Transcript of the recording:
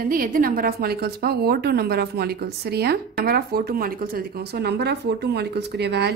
வந்து எது number of molecules பா? O2 number of molecules, சரியா? Number of O2 molecules எழுதிக்கோங்க. So number of O2 மாலிகூல்ஸ்க்குரிய value.